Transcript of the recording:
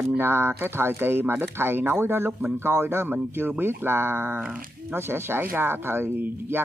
Cái thời kỳ mà Đức Thầy nói đó, lúc mình coi đó mình chưa biết là nó sẽ xảy ra thời gian.